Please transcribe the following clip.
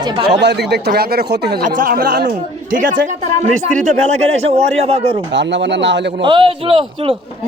সবার দিক দেখতে হবে, এদের ক্ষতি হয়ে যাবে। আচ্ছা আমরা আনু, ঠিক আছে, মিস্ত্রি তো বেলা করে এসে ওয়ারিয়া বা গরম। রান্না বান্না না হলে কোনো।